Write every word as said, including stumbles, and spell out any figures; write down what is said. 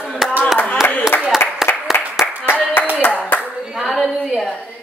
God. Hallelujah. Hallelujah. Hallelujah.